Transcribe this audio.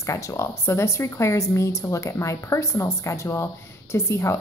Schedule. So this requires me to look at my personal schedule to see how